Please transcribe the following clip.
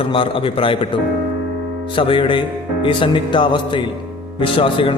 അഭിപ്രായപ്പെട്ടു. സഭയുടെ ഈ സന്നിഗ്ധാവസ്ഥയിൽ വിശ്വാസികൾ.